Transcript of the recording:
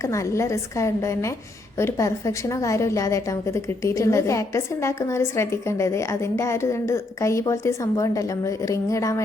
നല്ല റിസ്ക് ആയതുകൊണ്ട് തന്നെ ഒരു പെർഫെക്ഷനോ കാര്യമോ ഇല്ലാതായിട്ട് നമുക്കിത് കിട്ടിയിട്ടുള്ളത്. കാക്ടസ് ഉണ്ടാക്കുന്നവർ ശ്രദ്ധിക്കേണ്ടത് അതിന്റെ ആ ഒരു രണ്ട് കൈ പോലത്തെ സംഭവം ഉണ്ടല്ലോ, നമ്മൾ റിങ് ഇടാൻ.